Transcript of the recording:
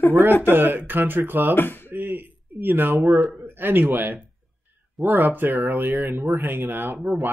We're at the country club. You know, we're up there earlier and we're hanging out. We're